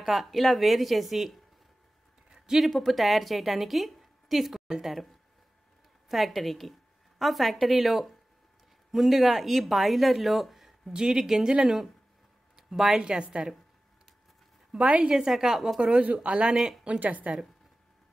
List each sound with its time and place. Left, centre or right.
0.0 s speech: centre
2.3 s a sound: centre
2.6 s a woman's voice: centre
6.0 s speech: centre
10.9 s speech: centre
14.7 s a woman's voice: right
15.1 s speech: centre
15.8 s speech: right
17.0 s speech: right